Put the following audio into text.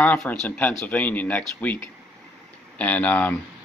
Conference in Pennsylvania next week, and